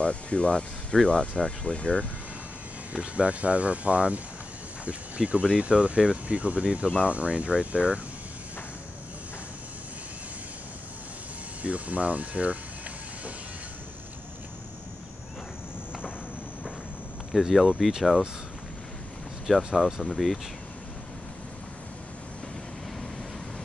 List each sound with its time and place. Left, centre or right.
0.0 s speech: left
2.9 s speech: right
11.6 s speech: right
17.3 s speech: centre
19.4 s speech: centre